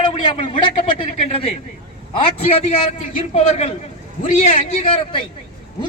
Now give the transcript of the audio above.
முடியாமல் முடக்கப்பட்டிருக்கின்றது. ஆட்சி அதிகாரத்தில் இருப்பவர்கள் உரிய அங்கீகாரத்தை.